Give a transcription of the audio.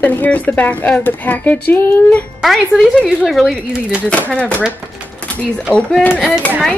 Then here's the back of the packaging. All right, so these are usually really easy to just kind of rip these open, and it's